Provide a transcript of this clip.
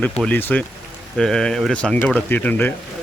Police ഒരു സംഘം ഇവിടെ എത്തിയിട്ടുണ്ട്.